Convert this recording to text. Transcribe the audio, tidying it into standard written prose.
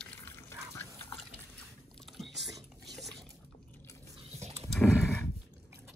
Easy, easy.